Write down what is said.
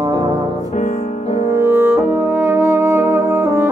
(no speech)